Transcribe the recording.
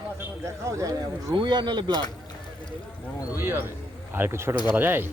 রুই আর নাহলে ব্লাড। আর একটু ছোট করা যায়?